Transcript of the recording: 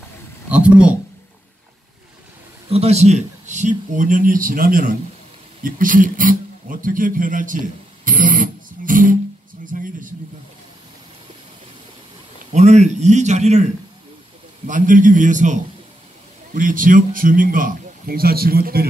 앞으로 또다시 15년이 지나면은 이곳이 어떻게 변할지 여러분 상상이 되십니까? 오늘 이 자리를 만들기 위해서 우리 지역 주민과 공사 직원들.